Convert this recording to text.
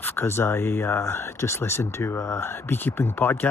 Because I just listened to a beekeeping podcast.